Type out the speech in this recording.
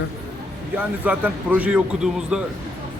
Yani zaten projeyi okuduğumuzda.